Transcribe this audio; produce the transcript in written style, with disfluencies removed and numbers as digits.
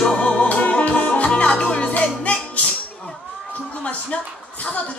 하나 둘 셋 넷. 궁금하시면 사서 들으.